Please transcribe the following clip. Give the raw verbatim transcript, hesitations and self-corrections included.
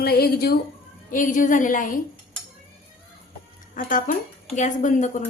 एकजीव एकजीव झालेला आहे. आता आपण गॅस बंद करून.